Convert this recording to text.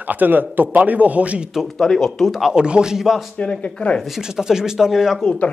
A to palivo hoří tady odtud a odhořívá směrem ke kraji. Teď si představte, že byste tam měli nějakou